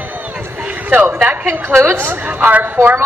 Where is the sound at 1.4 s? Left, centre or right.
Right.